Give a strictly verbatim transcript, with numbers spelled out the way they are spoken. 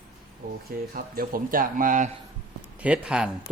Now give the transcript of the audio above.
โอเคครับ เดี๋ยวผมจะมา test ผ่าน